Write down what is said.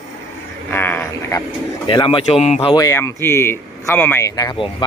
นะครับ เดี๋ยวเรามาชม power amp ที่เข้ามาใหม่นะครับผม